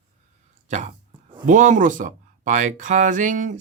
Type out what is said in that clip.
자, 뭐함으로써? By causing